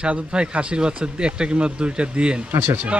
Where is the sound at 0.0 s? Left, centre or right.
Right.